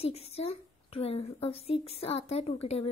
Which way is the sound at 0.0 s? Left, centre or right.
Left.